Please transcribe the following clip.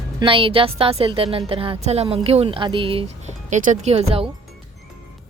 नाही, जास्त असेल तर नंतर. हां, चला मग घेऊन आधी याच्यात घेऊ जाऊ.